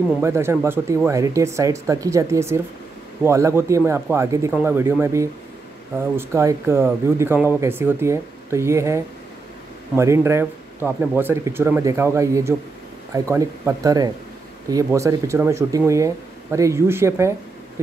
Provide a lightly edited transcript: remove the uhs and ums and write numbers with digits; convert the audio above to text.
मुंबई दर्शन बस होती है वो हेरिटेज साइट्स तक ही जाती है सिर्फ, वो अलग होती है। मैं आपको आगे दिखाऊंगा वीडियो में भी उसका एक व्यू दिखाऊंगा वो कैसी होती है। तो ये है मरीन ड्राइव। तो आपने बहुत सारी पिक्चरों में देखा होगा ये जो आइकॉनिक पत्थर है, तो ये बहुत सारी पिक्चरों में शूटिंग हुई है। और ये यू शेप है। तो।